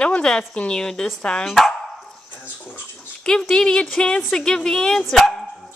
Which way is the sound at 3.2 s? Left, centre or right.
Centre.